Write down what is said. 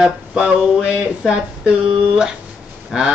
Pawe satu.